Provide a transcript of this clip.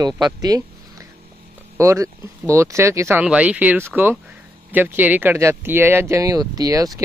हो पाती। और बहुत से किसान भाई फिर उसको जब चेरी कट जाती है या जमी होती है उसके।